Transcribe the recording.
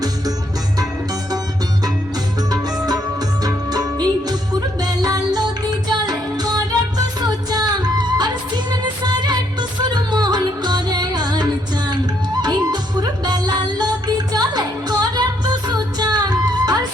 এই দুপুর বেলা নদী জলে করে টুসু চান, আর সিনেন সারে টুসুর মোহন করে আনচান। এই দুপুর বেলা নদী জলে করে টুসু চান, আর।